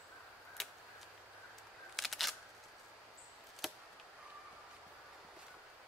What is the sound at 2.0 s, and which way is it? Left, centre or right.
Single-lens reflex camera, centre.